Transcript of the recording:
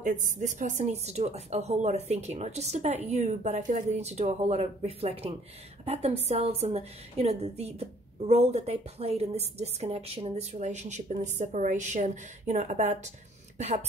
It's this person needs to do a whole lot of thinking, not just about you, but I feel like they need to do a whole lot of reflecting about themselves and the role that they played in this disconnection, in this relationship, in this separation, about perhaps